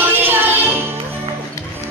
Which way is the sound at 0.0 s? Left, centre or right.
Right.